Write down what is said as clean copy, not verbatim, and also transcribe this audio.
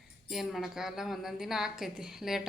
ಏನು ಮಾಡೋಕ್ಕಾಗಲ್ಲ, ಒಂದೊಂದು ದಿನ ಆಕೈತಿ ಲೇಟ್.